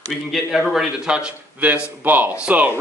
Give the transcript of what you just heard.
We can get everybody to touch this ball. So,